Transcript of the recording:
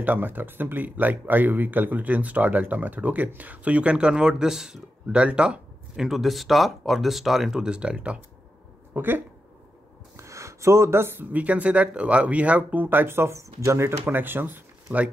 Method, simply like we calculate in star delta method. Okay, so you can convert this delta into this star or this star into this delta. Okay, so thus we can say that we have two types of generator connections, like